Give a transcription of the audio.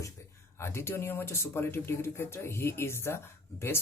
বসবে। আর দ্বিতীয় নিয়ম হচ্ছে সুপারলেটিভ ডিগ্রির ক্ষেত্রে he is the best.